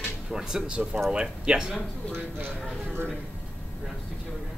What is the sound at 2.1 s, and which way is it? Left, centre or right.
Speech, right.